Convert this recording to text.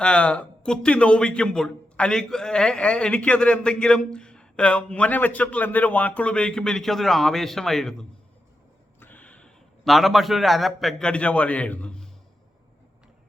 കുത്തി നോവിക്കുമ്പോൾ, അല്ലെങ്കിൽ എനിക്കെതിരെ എന്തെങ്കിലും മുന വെച്ചിട്ടുള്ള എന്തെങ്കിലും വാക്കുകൾ ഉപയോഗിക്കുമ്പോൾ എനിക്കതൊരു ആവേശമായിരുന്നു. നാടൻ ഭാഷ ഒരു അര പെഗടിച്ച പോലെയായിരുന്നു.